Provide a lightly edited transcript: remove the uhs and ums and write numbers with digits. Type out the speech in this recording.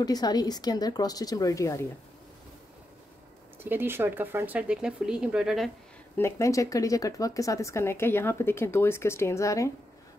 छोटी सारी इसके अंदर cross stitch embroidery आ रही है। ठीक है जी, शर्ट का फ्रंट साइड देख लें, फुली एम्ब्रॉयडर्ड है। Neck line check कर लीजिए, कटवर्क के साथ इसका नेक है। यहाँ पे देखें दो इसके स्टेन्स आ रहे हैं।